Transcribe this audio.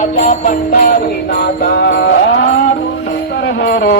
राजा पंढरीनाथा. कर.